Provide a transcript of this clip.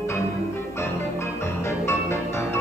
(no speech)